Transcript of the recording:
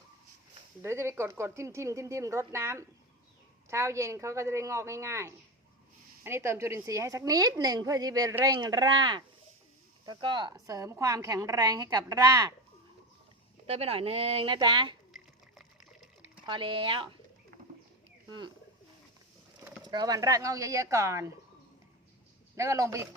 เดี๋ยวจะไปกดกดทิมทิมทิมทิมรดน้ำ เช้าเย็นเขาก็จะได้งอกง่ายๆ อันนี้เติมจุลินทรีย์ให้สักนิดหนึ่งเพื่อที่ไปเร่งราก แล้วก็เสริมความแข็งแรงให้กับราก เติมไปหน่อยนึงนะจ๊ะ พอแล้ว รอวันรากงอกเยอะๆก่อน แล้วก็ลงไป